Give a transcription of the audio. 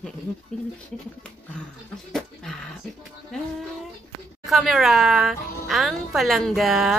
Camera, ang palangga.